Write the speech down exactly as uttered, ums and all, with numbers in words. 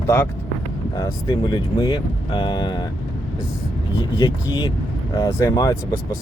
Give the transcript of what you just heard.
Контакт е, з тими людьми, е, з- які е, займаються безпосередньо.